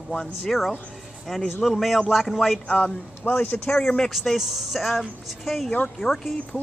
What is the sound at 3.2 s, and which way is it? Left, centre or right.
Speech, left.